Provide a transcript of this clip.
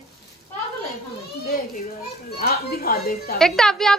पागल है हम। देखेगा। हाँ, दिखा दे। एक तो अभी आप।